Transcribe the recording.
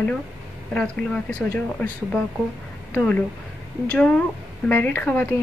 लो, रात को लगा के सो जाओ और सुबह को धो लो। जो मैरिड ख़वातीन।